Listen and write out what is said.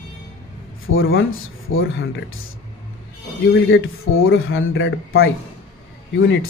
4 ones, 4 hundreds. You will get 400 pi units.